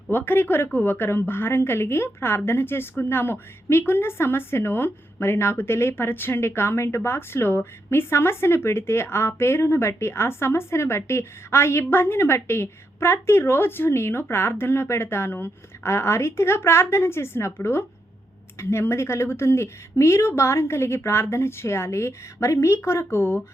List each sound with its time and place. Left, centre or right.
0.1 s a woman's voice: left